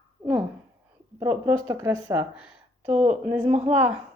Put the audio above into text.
Ну, просто краса. То не змогла.